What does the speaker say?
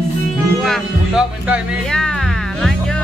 Wah. Udah minta ini. Ya, lanjut.